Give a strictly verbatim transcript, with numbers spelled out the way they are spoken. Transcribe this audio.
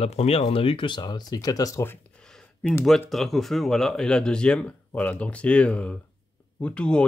La première, on n'a vu que ça, hein, c'est catastrophique. Une boîte Dracaufeu, voilà, et la deuxième, voilà, donc c'est euh, tout ou